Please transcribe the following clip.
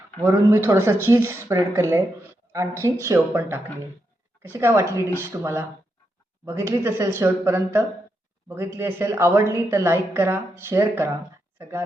वरून मी थोडंसं चीज स्प्रेड केलं आहे, आणखी शेव पण टाकली आहे. कशी काय वाटली डिश तुम्हाला? बघितलीच असेल शेवटपर्यंत. बघितली असेल, आवडली तर लाईक करा, शेअर करा. सगळ्या.